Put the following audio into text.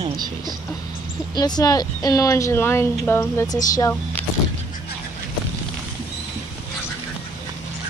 On his face. That's not an orange line, Bo. That's his shell.